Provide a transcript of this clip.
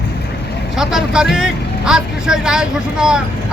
17 তারিখ আজকে সেই রায় ঘোষণা।